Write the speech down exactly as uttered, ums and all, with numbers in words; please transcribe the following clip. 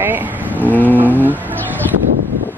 Right? Mm-hmm.